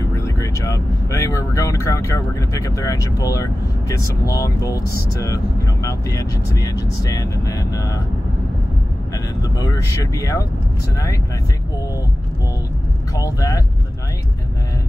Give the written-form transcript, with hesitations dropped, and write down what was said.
A really great job. But anyway, we're going to Crownco. We're going to pick up their engine puller, get some long bolts to, you know, mount the engine to the engine stand, and then the motor should be out tonight. And I think we'll call that the night, and then